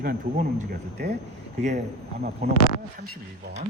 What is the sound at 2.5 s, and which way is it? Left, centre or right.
Speech, left.